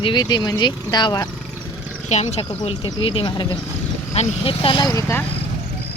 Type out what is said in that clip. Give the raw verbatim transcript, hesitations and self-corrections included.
विधी म्हणजे दावा, हे आमच्याकडे बोलतात विधी मार्ग. आणि हे तलाव आहे का?